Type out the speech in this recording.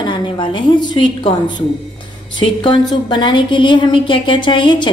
बनाने वाले हैं sweet corn soup. Sweet corn soup बनाने के लिए हमें क्या क्या चाहिए।